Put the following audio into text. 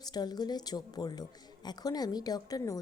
স্টলগুলোয় চোখ পড়লো। এখন আমি ডক্টর।